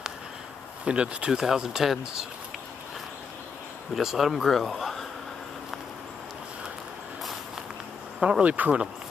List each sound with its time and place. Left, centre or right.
0.8 s speech: centre
3.9 s speech: centre
8.2 s speech: centre